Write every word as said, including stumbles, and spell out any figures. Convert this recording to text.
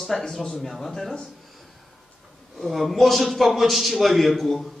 I zrozumiała teraz. Может помочь человеку.